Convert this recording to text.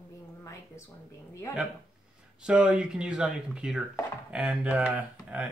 Being the mic, this one being the audio. Yep. So you can use it on your computer, and